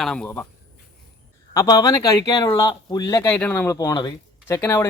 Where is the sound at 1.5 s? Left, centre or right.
Centre.